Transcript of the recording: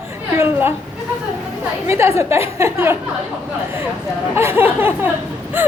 Kyllä. Mitä sä teet? Tämä on joulukalenteri siellä.